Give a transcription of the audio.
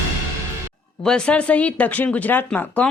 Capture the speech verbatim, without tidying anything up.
વલસાડ સહિત દક્ષિણ ગુજરાતમાં.